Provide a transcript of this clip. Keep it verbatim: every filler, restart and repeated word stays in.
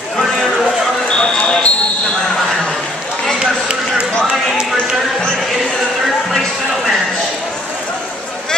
Currently underway on the consolation semifinal. These wrestlers are vying for third place, get into the third place medal match.